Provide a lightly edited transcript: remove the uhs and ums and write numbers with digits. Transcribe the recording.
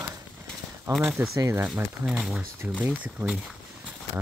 All that to say that my plan was to basically